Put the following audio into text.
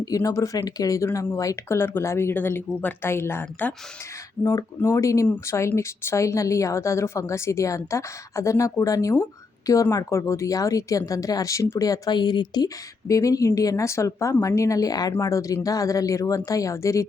ಇನ್ನೊಬ್ಬರು ಫ್ರೆಂಡ್ ಕೇಳಿದರು, ನಮ್ಗೆ ವೈಟ್ ಕಲರ್ ಗುಲಾಬಿ ಗಿಡದಲ್ಲಿ ಹೂ ಬರ್ತಾ ಇಲ್ಲ ಅಂತ. ನೋಡಿ ನಿಮ್ಮ ಸಾಯಿಲ್ನಲ್ಲಿ ಯಾವುದಾದ್ರೂ ಫಂಗಸ್ ಇದೆಯಾ ಅಂತ, ಅದನ್ನು ಕೂಡ ನೀವು ಕ್ಯೂರ್ ಮಾಡ್ಕೊಳ್ಬೋದು. ಯಾವ ರೀತಿ ಅಂತಂದರೆ ಅರ್ಶಿನ ಪುಡಿ ಅಥವಾ ಈ ರೀತಿ ಬೇವಿನ ಹಿಂಡಿಯನ್ನು ಸ್ವಲ್ಪ ಮಣ್ಣಿನಲ್ಲಿ ಆ್ಯಡ್ ಮಾಡೋದ್ರಿಂದ ಅದರಲ್ಲಿರುವಂಥ ಯಾವುದೇ ರೀತಿ.